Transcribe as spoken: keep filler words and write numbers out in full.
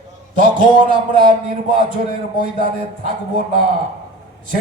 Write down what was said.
তখন আমরা নির্বাচনের ময়দানে থাকবো না।